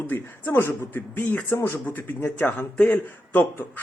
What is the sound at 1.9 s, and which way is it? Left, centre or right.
Speech, left.